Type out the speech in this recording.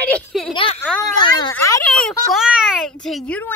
Nuh-uh. I didn't fart. You the